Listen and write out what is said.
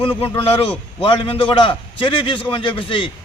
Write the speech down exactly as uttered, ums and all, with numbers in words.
పూనుకుంటున్నారు. వాళ్ళ మీద కూడా చర్య తీసుకోమని చెప్పేసి.